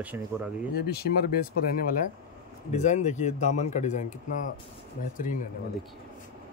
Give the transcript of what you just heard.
Collection एक और आ गई है। ये भी शिमर बेस पर रहने वाला है। डिज़ाइन देखिए, दामन का डिज़ाइन कितना बेहतरीन रहने वाला है। देखिए।